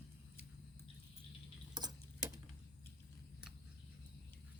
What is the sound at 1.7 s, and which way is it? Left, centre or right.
Tick-tock, centre.